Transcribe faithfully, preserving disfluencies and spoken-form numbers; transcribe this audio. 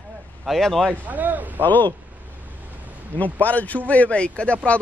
Aí é nóis. Valeu. Falou. E não para de chover, velho. Cadê a Prado?